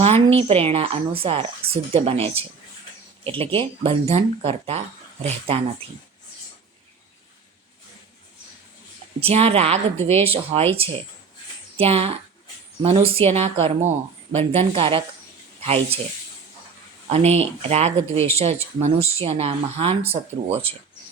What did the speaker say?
ભગવાનની પ્રેરણા અનુસાર શુદ્ધ બને છે, એટલે કે બંધન કરતા રહેતા નથી. જ્યાં રાગ દ્વેષ હોય છે ત્યાં મનુષ્યના કર્મો બંધનકારક થાય છે અને રાગ દ્વેષ જ મનુષ્યના મહાન શત્રુઓ છે.